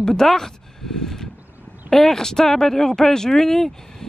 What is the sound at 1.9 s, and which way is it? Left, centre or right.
Speech, centre.